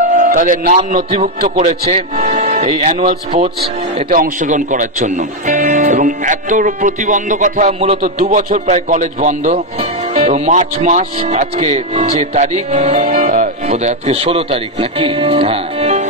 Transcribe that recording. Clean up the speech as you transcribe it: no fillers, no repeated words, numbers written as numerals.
তাদের নাম নথিভুক্ত করেছে এই অ্যানুয়াল স্পোর্টস এতে অংশগ্রহণ করার জন্য। এবং এত প্রতিবন্ধকতা, মূলত 2 বছর প্রায় কলেজ বন্ধ, এবং মার্চ মাস আজকে যে তারিখ, বোধহয় আজকে 16 তারিখ নাকি, হ্যাঁ।